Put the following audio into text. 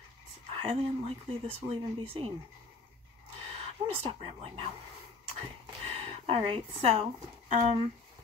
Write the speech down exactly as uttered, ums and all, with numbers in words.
It's highly unlikely this will even be seen. I'm gonna stop rambling now. All right, so, um,